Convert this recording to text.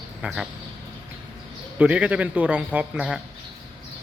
นะครับ ตัวนี้ก็จะเป็นตัวรองท็อปนะฮะ